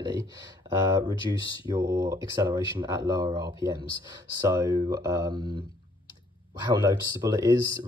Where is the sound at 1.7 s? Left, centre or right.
Centre.